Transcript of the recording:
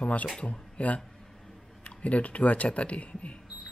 Masuk tuh ya. Ini ada dua chat tadi. Ini.